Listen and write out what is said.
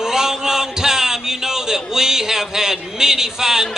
Long, long time, you know that we have had many fine.